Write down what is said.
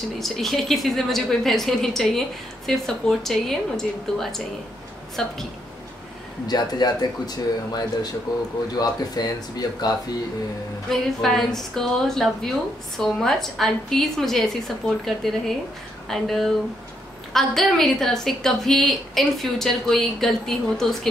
नहीं चाहिए, किसी से मुझे कोई पैसे नहीं चाहिए, सिर्फ सपोर्ट चाहिए, मुझे दुआ चाहिए सबकी। जाते जाते कुछ हमारे दर्शकों को, जो आपके फैंस भी अब काफ़ी मेरे फैंस को love you so much and please मुझे ऐसी सपोर्ट करते रहे। एंड अगर मेरी तरफ से कभी इन फ्यूचर कोई गलती हो तो उसके।